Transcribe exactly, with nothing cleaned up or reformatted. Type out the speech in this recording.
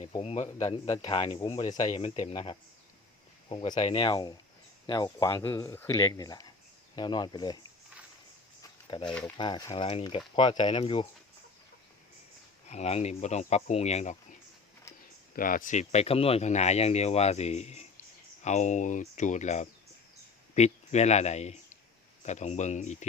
ผมด้านด้านข้างนี่ผมบ่ได้ใส่ให้มันเต็มนะครับ ผมก็ใส่แนว แนวขวางคือคือเหล็กนี่แหละ แนวนอนไปเลย ก็ได้ออกมาข้างล่างนี่ก็พอใจน้ำอยู่ ข้างหลังนี่บ่ต้องปรับปรุงหยังดอก ก็สิไปคำนวณข้างหน้าอย่างเดียวว่าสิ เอาจูดแล้ว ปิดเวลาใด ก็ต้องเบิ่งอีกที